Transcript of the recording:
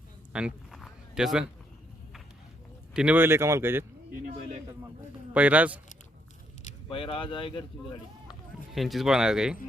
आणि त्याचं तिन्ही बैल एका मालकाचे आहेत? तिन्ही बैल एकाच मालकाचे. पैराज? पैरा आज आहे घरचीच गाडी. ह्यांचीच पळणार काही.